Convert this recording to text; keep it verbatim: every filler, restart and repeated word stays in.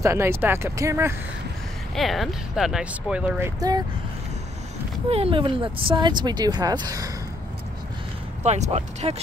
That nice backup camera and that nice spoiler right there. And moving to the sides, we do have blind spot detection.